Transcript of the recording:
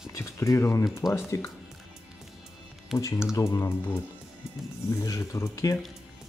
Текстурированный пластик. Очень удобно будет лежит в руке.